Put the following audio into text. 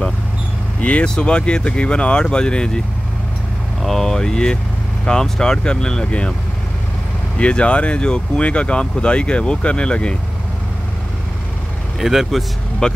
ये सुबह के तकरीबन 8 बज रहे हैं जी और ये काम स्टार्ट करने लगे हैं हम। ये जा रहे हैं जो कुएं का काम खुदाई का है वो करने लगे हैं। इधर कुछ।